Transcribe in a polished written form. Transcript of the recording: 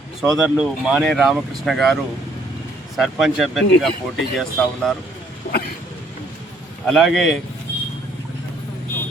సోదరులు మానే రామకృష్ణ గారు సర్పంచ్ అభ్యర్థిగా పోటీ చేస్తూ ఉన్నారు. అలాగే.